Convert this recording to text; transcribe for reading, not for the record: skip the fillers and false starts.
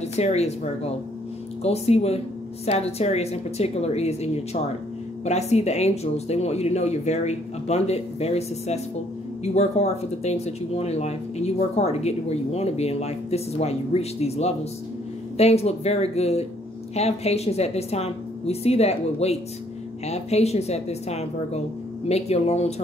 Sagittarius, Virgo. Go see what Sagittarius in particular is in your chart. But I see the angels. They want you to know you're very abundant, very successful. You work hard for the things that you want in life, and you work hard to get to where you want to be in life. This is why you reach these levels. Things look very good. Have patience at this time. We see that with weight. Have patience at this time, Virgo. Make your long-term.